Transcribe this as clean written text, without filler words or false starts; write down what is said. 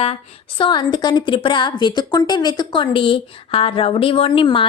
so అందుకని త్రిపుర వెతుక్కుంటే వెతుక్కోండి, ఆ rowdy వాడిని మా